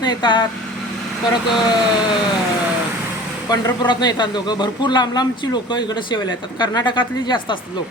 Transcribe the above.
येतात, परत पंढरपुरातनं येतात लोक. भरपूर लांब लांबची लोक इकडे सेवेला येतात. कर्नाटकातली जास्त असतात लोक.